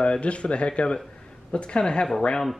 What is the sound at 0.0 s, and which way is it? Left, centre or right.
Speech, left.